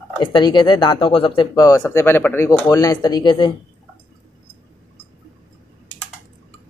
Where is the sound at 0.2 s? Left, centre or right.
Centre.